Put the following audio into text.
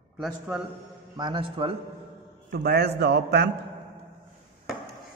Plus 12, minus 12 to bias the op amp.